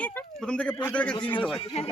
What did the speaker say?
প্রথম থেকে পরিচয়কে দিয়ে দিতে হয়।